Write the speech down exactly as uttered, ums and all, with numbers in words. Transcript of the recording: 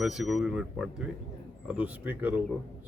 L ಸಿಗಳಿಗೂ invite ಮಾಡ್ತೀವಿ. ಅದು speaker ಅವರು.